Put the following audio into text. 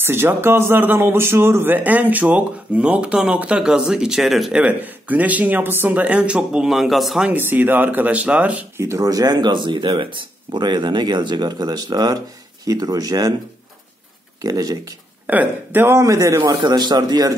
Sıcak gazlardan oluşur ve en çok nokta nokta gazı içerir. Evet, güneşin yapısında en çok bulunan gaz hangisiydi arkadaşlar? Hidrojen gazıydı. Evet. Buraya da ne gelecek arkadaşlar? Hidrojen gelecek. Evet, devam edelim arkadaşlar diğer